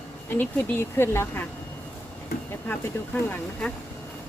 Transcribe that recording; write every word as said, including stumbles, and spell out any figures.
อันนี้คือดีขึ้นแล้วค่ะ เดี๋ยวพาไปดูข้างหลังนะคะ